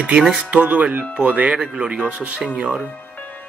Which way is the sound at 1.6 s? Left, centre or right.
Centre.